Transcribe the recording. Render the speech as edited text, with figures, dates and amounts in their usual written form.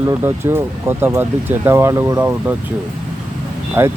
ఉండొచ్చు, కొంతమంది చెడ్డవాళ్ళు కూడా ఉండొచ్చు. అయితే.